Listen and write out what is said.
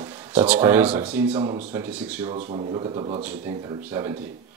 That's crazy. I've seen someone who's 26 year olds, when you look at the bloods, you think they're 70.